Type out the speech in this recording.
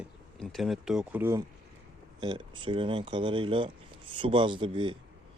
İnternette okuduğum söylenen kadarıyla su bazlı bir